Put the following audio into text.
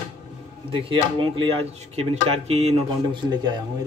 देखिए आप लोगों के लिए आज केबिन स्टार की note counting machine लेके आया हूँ।